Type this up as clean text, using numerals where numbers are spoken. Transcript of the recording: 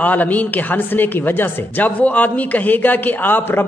आलमीन के हंसने की वजह से। जब वो आदमी कहेगा कि आप रब।